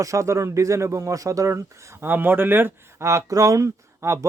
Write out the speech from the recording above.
অসাধারণ ডিজাইন এবং অসাধারণ মডেলের ক্রাউন।